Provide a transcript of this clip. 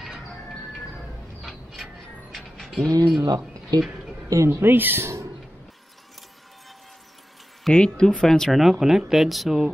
And lock it in place. Okay, two fans are now connected, so